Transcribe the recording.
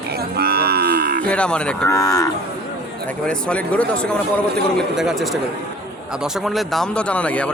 সেরা মানের একটা গরু, একেবারে সলিড গরু। দর্শক, আমরা পরবর্তী গরুগুলো একটু দেখার চেষ্টা করি। আর দর্শক মন্ডলের দাম তো জানার আগে আবার।